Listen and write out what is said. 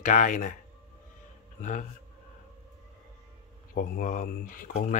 Cai nè. Đó. Còn con này.